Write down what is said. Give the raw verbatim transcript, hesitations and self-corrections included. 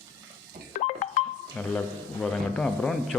நல்லா வதங்கட்டும். அப்புறம்.